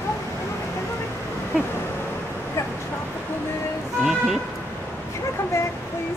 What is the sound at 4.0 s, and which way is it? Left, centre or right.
Vehicle, centre.